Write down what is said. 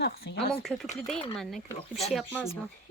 Aksın ya. Ama o köpüklü değil mi anne? Köpüklü bir şey yapmaz mı?